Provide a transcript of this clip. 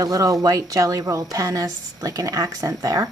A little white Gelly Roll pen as like an accent there.